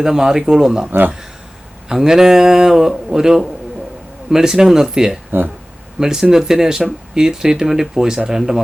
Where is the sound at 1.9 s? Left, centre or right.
Centre.